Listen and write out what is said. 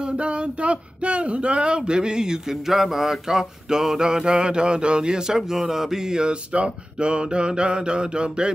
Dun, dun, dun, dun, dun, baby, you can drive my car. Dun, dun, dun, dun, dun. Yes, I'm gonna be a star. Dun, dun, dun, dun, dun, baby.